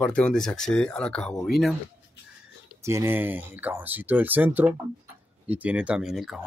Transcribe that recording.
Parte donde se accede a la caja bobina. Tiene el cajoncito del centro y tiene también el cajón.